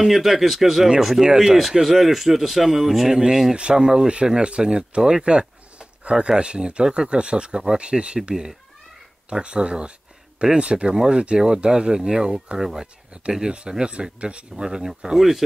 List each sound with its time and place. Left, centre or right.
0.1 s speech: centre
1.6 s speech: centre
3.5 s speech: right
9.3 s speech: right
12.8 s speech: right
14.6 s speech: centre